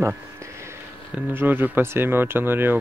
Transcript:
Vienu žodžiu, pasiėmiau, čia norėjau.